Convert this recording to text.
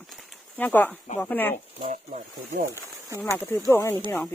ยังเกาะบอกเพิ่นแหน่ มากระทืบโลง มากระทืบโลงนั่นนี่พี่น้อง